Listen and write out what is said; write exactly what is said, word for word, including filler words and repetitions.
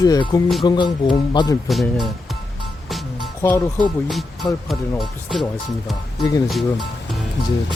국민건강보험 맞은편에 음, 코아루 허브 이팔팔이라는 오피스텔에 와 있습니다. 여기는 지금 이제.